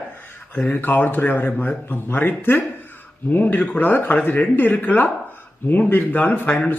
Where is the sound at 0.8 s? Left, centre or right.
Left.